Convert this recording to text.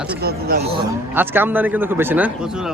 আজকে আমদানি কিন্তু খুব বেশি না? প্রচুর।